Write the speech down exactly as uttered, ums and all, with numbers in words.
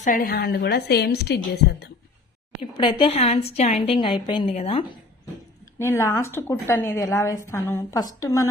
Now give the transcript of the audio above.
Side hand కూడా same stitch చేసేద్దాం. ఇప్పుడైతే హ్యాండ్స్ జాయింటింగ్ అయిపోయింది కదా. నేను లాస్ట్ కుట్టు అనేది ఎలా వేస్తాను, ఫస్ట్ మనం.